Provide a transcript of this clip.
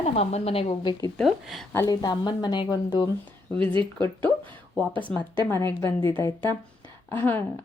ನಮ್ಮ ಅಮ್ಮನ ಮನೆಗೆ ಹೋಗಬೇಕಿತ್ತು. ಅಲ್ಲಿಂದ ಅಮ್ಮನ ಮನೆಗೊಂದು ವಿಸಿಟ್ ಕೊಟ್ಟು ವಾಪಸ್ ಮತ್ತೆ ಮನೆಗೆ ಬಂದಿದ್ದಾಯ್ತಾ.